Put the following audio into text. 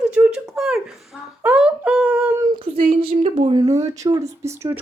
Çocuklar. Aa, Kuzey'in şimdi boyunu ölçüyoruz biz çocuklar.